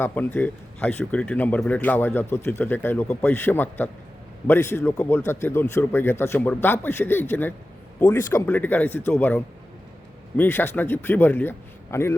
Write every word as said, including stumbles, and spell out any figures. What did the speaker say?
आपण ते हाय security number plate लावायला जातो, तिथं ते काही लोक पैसे मागतात. बरेचसेच लोक बोलतात ते दोनशे रुपये घेतात, शंभर, दहा पैसे द्यायचे नाहीत. पोलीस कंप्लेंट करायची तो उभा राहून. मी शासनाची फी भरली आणि.